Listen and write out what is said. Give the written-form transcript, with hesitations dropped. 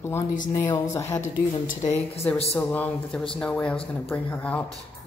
Blondie's nails, I had to do them today because they were so long that there was no way I was going to bring her out.